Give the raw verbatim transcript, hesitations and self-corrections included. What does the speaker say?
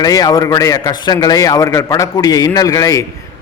அவர்களுடைய கஷ்டங்களை, அவர்கள் படக்கூடிய இன்னல்களை.